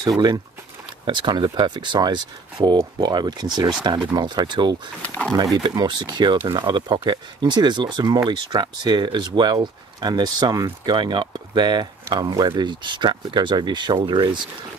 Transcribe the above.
Tool in. That's kind of the perfect size for what I would consider a standard multi-tool. Maybe a bit more secure than the other pocket. You can see there's lots of MOLLE straps here as well, and there's some going up there where the strap that goes over your shoulder is.